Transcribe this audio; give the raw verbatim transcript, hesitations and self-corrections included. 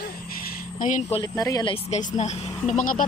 Ngayon ko ulit na-realize guys na ng mga bata.